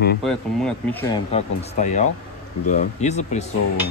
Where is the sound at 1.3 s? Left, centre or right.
Centre.